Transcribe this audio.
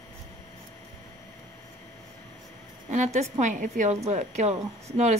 And at this point, if you'll look, you'll notice